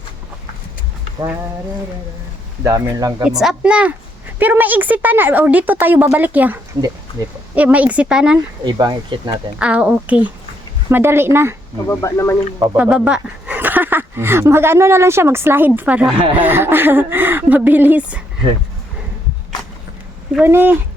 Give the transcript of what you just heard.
Dami lang It's up na. Pero may exit na. O dito tayo babalik ya. Hindi, hindi po. Eh, may exitanan. Ibang exit natin. Ah, okay. Madali na. Pababa naman yun. Pababa. Pababa. Mag-ano na lang siya, mag-slide para mabilis. Gani.